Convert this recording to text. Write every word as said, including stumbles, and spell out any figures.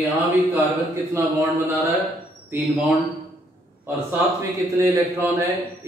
यहाँ भी कार्बन कितना बॉन्ड बना रहा है? तीन बॉन्ड, और साथ में कितने इलेक्ट्रॉन है?